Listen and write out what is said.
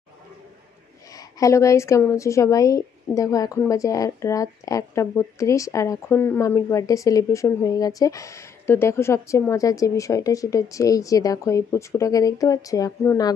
Hello guys, কেমন আছো সবাই? দেখো এখন বাজে রাত 1:32, আর এখন মামির বার্থডে সেলিব্রেশন হয়ে গেছে। তো দেখো সবচেয়ে মজার যে বিষয়টা সেটা হচ্ছে এই যে দেখো এই পুচকুটাকে দেখতে পাচ্ছ, এখনও নাক।